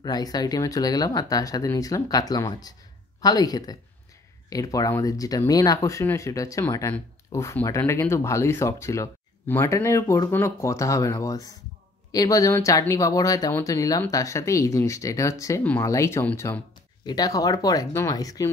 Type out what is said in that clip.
Rice আইটেমে চলে গেলাম, আর তার সাথে নিয়েছিলাম কাতলা মাছ, ভালোই খেতে। এরপর আমাদের যেটা মেন আকর্ষণীয় সেটা হচ্ছে মাটন। উফ, মাটনটা কিন্তু ভালোই সফট ছিল। মাটনের উপর কোনো কথা হবে না বস। এরপর যেমন চাটনি পাঁপড় হয় তেমন তো নিলাম, তার সাথে এই জিনিসটা, এটা হচ্ছে মালাই চমচম। এটা খাওয়ার পর একদম আইসক্রিম।